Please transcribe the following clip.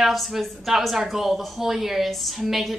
Playoffs was our goal the whole year, is to make it